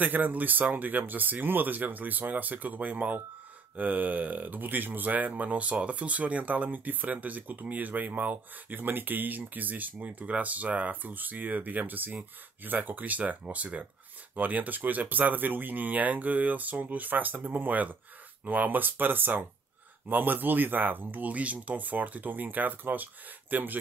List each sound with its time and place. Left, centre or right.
0.0 s speech: right